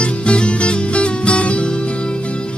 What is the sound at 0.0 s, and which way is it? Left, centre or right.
Music, left.